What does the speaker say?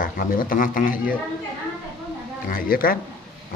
Ngambilnya tengah-tengah ieu. Tengah ieu kan.